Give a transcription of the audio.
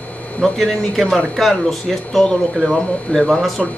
No tienen ni que marcarlo si es todo lo que le van a soltar.